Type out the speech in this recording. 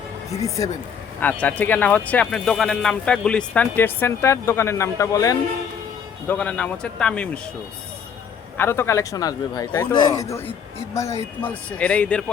37। আচ্ছা, ঠিকানা হচ্ছে আপনার দোকানের নামটা গুলিস্তান ট্রেড সেন্টার। দোকানের নামটা বলেন। দোকানের নাম হচ্ছে তামিম শুজ। আরও তো কালেকশন আসবে ভাই, তাই তো? অনেক ঈদ ভাঙা ঈদ মাল শেষ। এরা ঈদের পর।